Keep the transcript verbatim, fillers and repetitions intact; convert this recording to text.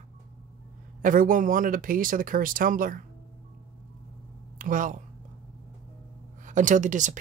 Everyone wanted a piece of the cursed tumbler. Well, until they disappeared.